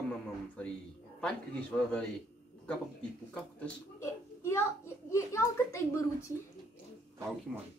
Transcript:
Vir die pankoekies vir die boeka op die boeka is. Ja, elke tyd, broertjie. Dankie, man.